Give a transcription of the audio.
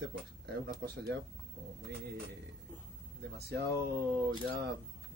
Pues es una cosa ya como muy demasiado ya.